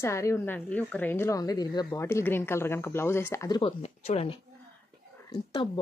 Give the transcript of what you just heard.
శారీ ఉందండి, ఒక రేంజ్లో ఉంది. దీని మీద bottle green colour కనుక బ్లౌజ్ వేస్తే అదిరిపోతుంది. చూడండి ఎంత.